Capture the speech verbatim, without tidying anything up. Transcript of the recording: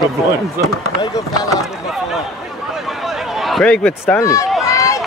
Craig with Stanley.